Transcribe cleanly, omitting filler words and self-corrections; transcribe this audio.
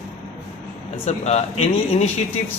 And sir, any initiatives